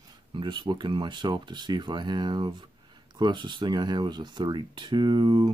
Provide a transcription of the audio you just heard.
I'm just looking myself to see if I have, closest thing I have is a 32.